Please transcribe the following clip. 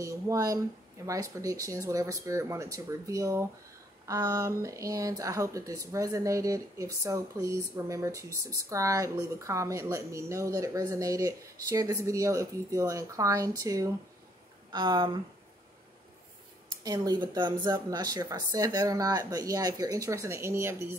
Advice, predictions, whatever spirit wanted to reveal. And I hope that this resonated. If so, please remember to subscribe, leave a comment, let me know that it resonated. Share this video if you feel inclined to. And leave a thumbs up. I'm not sure if I said that or not, but yeah, if you're interested in any of these